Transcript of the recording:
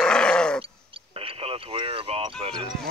Just tell us whereabouts that is.